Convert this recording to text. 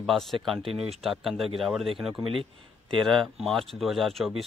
बाद से continue stock के अंदर गिरावट देखने को मिली। 13 मार्च 2024।